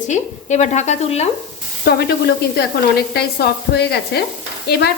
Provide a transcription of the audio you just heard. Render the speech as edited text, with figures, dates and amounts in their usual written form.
এবার ঢাকা তুললাম। টমেটোগুলো কিন্তু এখন অনেকটাই সফট হয়ে গেছে। এবার